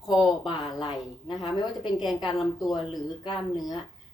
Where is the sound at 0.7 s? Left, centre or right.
Left.